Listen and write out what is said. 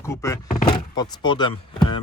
Kupy. Pod spodem.